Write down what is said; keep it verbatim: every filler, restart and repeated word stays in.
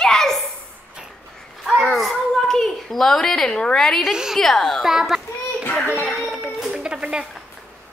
Yes! I'm so lucky. Loaded and ready to go. Bye bye.